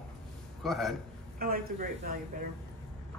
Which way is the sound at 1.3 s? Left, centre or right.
Right.